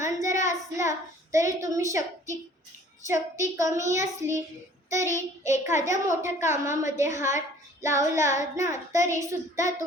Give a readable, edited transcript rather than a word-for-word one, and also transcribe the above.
जरा असला तरी तुम्ही शक्ती कमी असली तरी एखाद्या मोठ्या कामामध्ये हात लावला ना तरी सुद्धा.